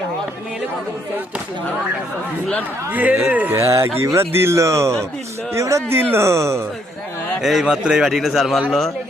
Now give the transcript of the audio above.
দেখ, এবার দিল, এবার দিল। এই মাত্র এই ব্যাটিংটা চার মারলো।